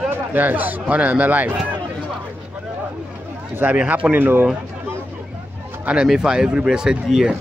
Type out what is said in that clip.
Yes, ọ na-eme live. It's been happening o. A na-eme ife a every blessed year.